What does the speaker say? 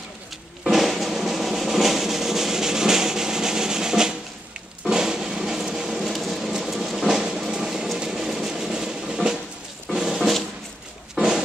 (no speech)